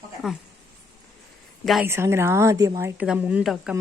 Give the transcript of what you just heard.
Guys, അങ്ങനെ ആദ്യമായിട്ട് ഇതാ മുണ്ടൊക്കെ.